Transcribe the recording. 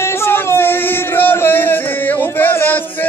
Grontsi, grontsi, upereascã.